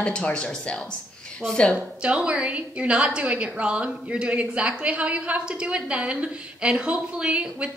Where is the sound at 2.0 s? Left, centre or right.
Centre.